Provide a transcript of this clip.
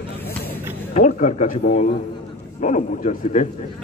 পরকার কাছে বল 9 নম্বর জার্সিতে।